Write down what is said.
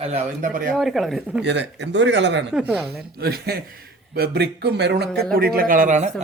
അല്ല, എന്താ പറയാ, ഒരു കളർ. അതെ, എന്തോ ഒരു കളറാണ്. ബ്രിക്കും മെറൂണൊക്കെ കൂടിയിട്ടുള്ള കളറാണ്.